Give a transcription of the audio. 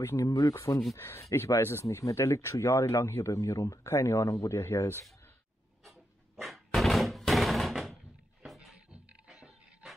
Ich ihn im Müll gefunden. Ich weiß es nicht mehr. Der liegt schon jahrelang hier bei mir rum. Keine Ahnung, wo der her ist.